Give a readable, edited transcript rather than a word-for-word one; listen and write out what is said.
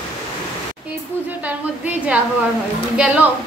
এই পুজোটার মধ্যেই যা হওয়ার হয় গেল।